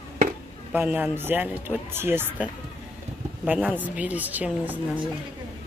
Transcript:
Банан взяли. Тут тесто. Банан сбили с чем, не знаю.